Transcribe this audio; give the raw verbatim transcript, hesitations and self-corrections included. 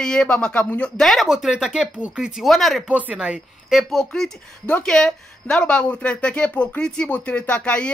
Yeba makambo nyonso. D'ailleurs botraitaka hypocrite wana, réponse na ye hypocrite. Donc naloba botraitaka hypocrite, botraitaka ye.